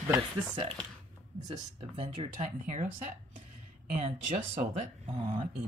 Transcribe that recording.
But it's this set. It's this Avenger Titan Hero set. And just sold it on eBay.